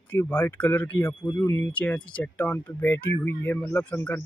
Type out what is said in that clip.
White colour की है पूरी नीचे ऐसी चट्टान पे बैठी हुई है मतलब शंकर।